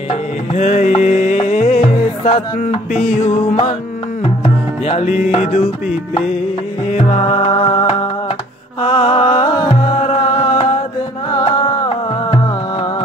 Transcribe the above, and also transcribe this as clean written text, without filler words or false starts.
ස්නේහයේ සත් පියුමන් යලිදු පිපේවා. ආරාධනා.